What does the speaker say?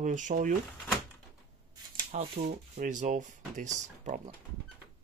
Will show you how to resolve this problem.